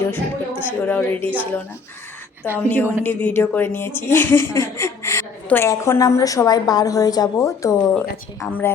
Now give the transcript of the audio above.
Shoot করতেছি, ওরাও ready ছিল না, তো আমি অমনি ভিডিও করে নিয়েছি। তো এখন আমরা সবাই বার হয়ে যাব। তো আমরা।